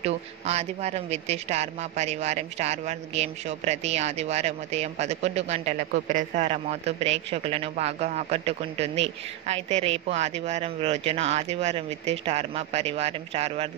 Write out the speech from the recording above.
2 ఆదివారం with star మా పరివారం star wars game show ప్రతి ఆదివారం ఉదయం 11 గంటలకు ప్రసారమవుతూ ప్రేక్షకులను బాగా ఆకట్టుకుంటుంది. అయితే రేపు ఆదివారం రోజున ఆదివారం విత్ స్టార్ మా పరివారం స్టార్ వార్స్.